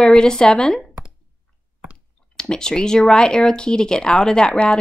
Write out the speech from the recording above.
Square root of 7. Make sure you use your right arrow key to get out of that radical.